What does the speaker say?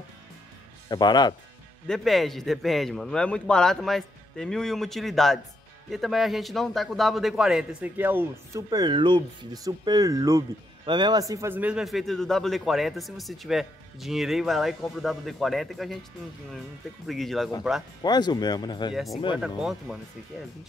É barato? Depende, depende, mano. Não é muito barato, mas tem 1001 utilidades. E também a gente não tá com o WD-40. Esse aqui é o Super Lube, filho. Super Lube. Mas mesmo assim faz o mesmo efeito do WD-40. Se você tiver dinheiro aí, vai lá e compra o WD-40, que a gente não tem com preguiça de ir lá comprar. Quase o mesmo, né? E é 50 conto, mano. Esse aqui é 20.